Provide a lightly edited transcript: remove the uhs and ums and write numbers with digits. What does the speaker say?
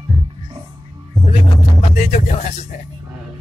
Ini belum sempat di Jogja, Mas.